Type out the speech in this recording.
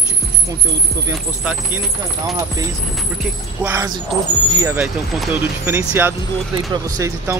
Tipo de conteúdo que eu venho postar aqui no canal, rapaz, porque quase todo dia, velho, tem um conteúdo diferenciado um do outro aí pra vocês. Então,